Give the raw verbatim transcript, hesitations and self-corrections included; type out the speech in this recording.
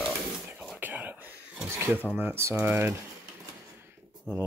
Take a look at it. There's Kith on that side. Little